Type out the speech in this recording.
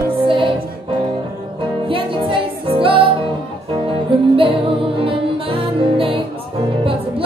Say, can you taste the score? Remember my name's about to.